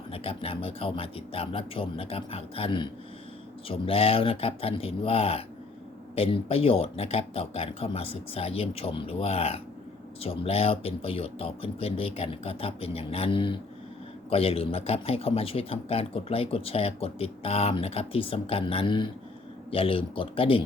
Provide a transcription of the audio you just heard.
นะครับนะเมื่อเข้ามาติดตามรับชมนะครับหากท่าน ชมแล้วนะครับท่านเห็นว่า เป็นประโยชน์นะครับต่อการเข้ามาศึกษาเยี่ยมชมหรือว่า ชมแล้วเป็นประโยชน์ต่อเพื่อนๆด้วยกันก็ถ้าเป็นอย่างนั้น ก็อย่าลืมนะครับให้เข้ามาช่วยทำการกดไลค์กดแชร์กดติดตามนะครับที่สำคัญนั้น อย่าลืมกดกระดิ่ง